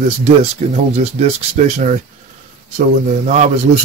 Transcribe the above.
This disc and holds this disc stationary. So when the knob is loose